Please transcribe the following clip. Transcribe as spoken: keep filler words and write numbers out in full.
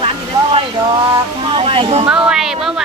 บ่ไหวดอก บ่ไหวบ่ไหว.